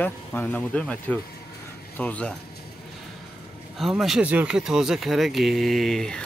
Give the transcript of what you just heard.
Мана намудои мотор тоза. Ҳамаша зёрка тоза караги.